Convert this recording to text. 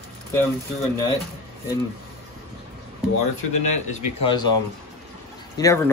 them through a net and the water through the net is because you never know.